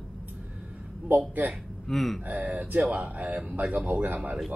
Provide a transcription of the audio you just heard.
木嘅，即係話唔係咁好嘅係咪？你講？